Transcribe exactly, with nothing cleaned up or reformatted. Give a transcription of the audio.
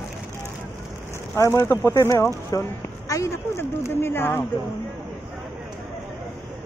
Ayaw mo na itong puti, may oh. Sean. Ay, naku, nagdudumi lang Ah, okay. doon.